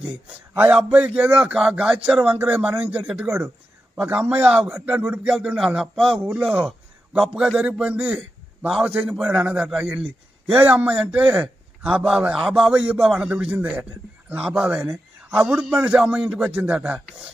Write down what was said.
ఆ అబ్బాయికి ఏదో గాచార వంకరే మరణించాడు ఎట్టుకోడు. ఒక అమ్మాయి ఆ గట్టాన్ని ఉడుపుకెళ్తుండే, వాళ్ళ అప్ప ఊర్లో గొప్పగా జరిగిపోయింది, బావ చనిపోయాడు అన్నదట. వెళ్ళి ఏ అమ్మాయి అంటే ఆ బాబాయ్, ఆ బాబాయ్ ఈ బాబా అన్నది ఉడిచిందట. ఆ బాబాయ్ అని ఆ ఉడుపు మనిషి అమ్మాయి ఇంటికి వచ్చిందట.